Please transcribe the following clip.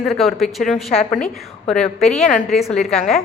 இருக்க ஒரு பிக்சரையும் ஷேர் பண்ணி ஒரு பெரிய நன்றியை சொல்லியிருக்காங்க.